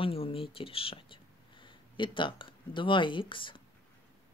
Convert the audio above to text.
Не умеете решать. Итак, 2х.